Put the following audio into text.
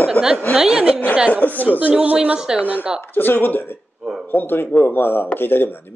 なんやねんみたいな、本当に思いましたよ、なんか。そういうことだよね。本当に、これはまあ、携帯でも何でも。